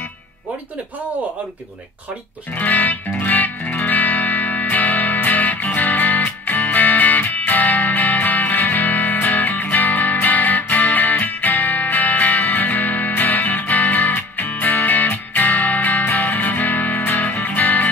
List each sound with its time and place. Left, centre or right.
2.5 s music: left